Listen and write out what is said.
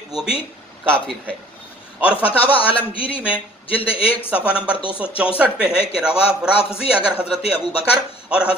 वो भी काफिर है। और फतावा आलमगीरी में जिल्द 1 सफ़ा नंबर 264 पे है कि राफ़ज़ी अगर हज़रत अबू बकर और